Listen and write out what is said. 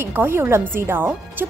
Có hiểu lầm gì đó, trước.